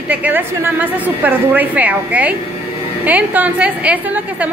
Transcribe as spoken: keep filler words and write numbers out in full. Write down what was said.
Te queda así una masa súper dura y fea, ¿ok? Entonces, esto es lo que estamos